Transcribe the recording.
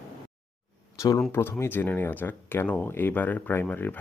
চলুন প্রথমেই জেনে নেওয়া যাক কেন এইবারের প্রাইমারির।